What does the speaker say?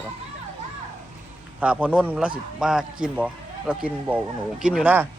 ถ้าพ่อนนท์เลาสิมากินบ่ เลากินบ่หนู กินอยู่นะ